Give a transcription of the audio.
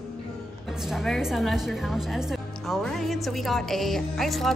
Strawberry, so I'm not sure how much that is. All right, so we got a iced latte.